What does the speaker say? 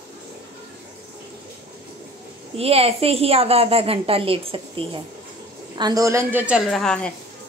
ये ऐसे ही आधा आधा घंटा लेट सकती है। आंदोलन जो चल रहा है।